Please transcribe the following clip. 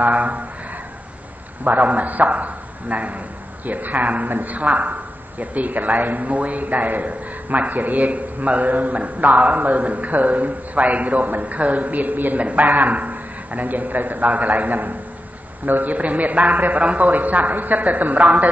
បរមសុខណា ជាឋានមិនស្លាប់ ជាទីកន្លែងមួយដែលមច្ចរាជមើលមិនដល់ មើលមិនឃើញ ស្វែងរកមិនឃើញ បៀតបៀនមិនបាន អានឹងយើងត្រូវទៅដល់កន្លែងហ្នឹង។ ដូចជាព្រះមេដា ព្រះបរមពោធិសត្វអី សិតតែតម្រង់ទៅ។